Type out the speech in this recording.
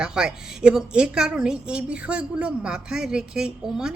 হয় এবং এ কারণেই এই বিষয়গুলো মাথায় রেখেই ওমান।